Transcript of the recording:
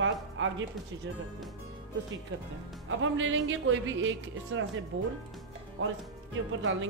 बाद आगे प्रोसीजर करते हैं, प्रोसीड करते हैं। अब हम ले लेंगे कोई भी एक इस तरह से बोल और इसके ऊपर डालेंगे।